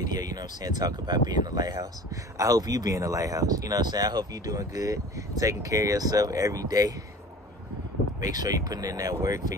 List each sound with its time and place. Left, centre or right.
0.0 s speech: right
8.2 s speech: right